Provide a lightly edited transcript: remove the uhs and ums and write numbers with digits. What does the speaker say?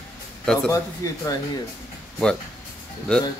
That's How about if you try here? What?